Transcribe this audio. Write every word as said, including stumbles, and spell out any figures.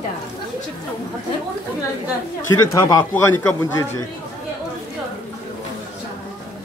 길을 다 막고 가니까 문제지.